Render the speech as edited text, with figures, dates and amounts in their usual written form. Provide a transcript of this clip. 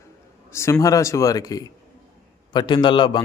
సింహరాశి వారికి పట్టిందల్లా.